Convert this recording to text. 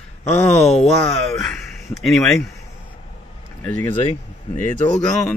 Oh, wow. Anyway, as you can see, it's all gone.